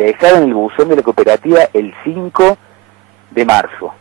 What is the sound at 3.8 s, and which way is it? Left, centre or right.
Speech, left.